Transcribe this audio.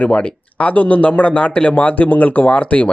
പരിപാടി. അതൊന്നും നമ്മുടെ നാട്ടിലെ മാധ്യമങ്ങൾക്ക് വാർത്തയുമല്ല.